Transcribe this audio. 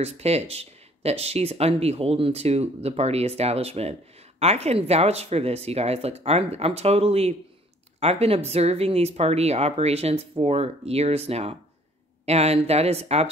Pitch that she's unbeholden to the party establishment. I can vouch for this, you guys. Like, I've been observing these party operations for years now. And that is